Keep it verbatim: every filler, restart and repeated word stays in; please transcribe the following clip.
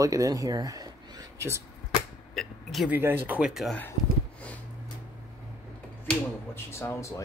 Plug it in here. Just give you guys a quick uh, feeling of what she sounds like.